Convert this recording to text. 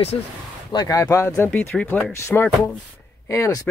Like iPods, MP3 players, smartphones, and a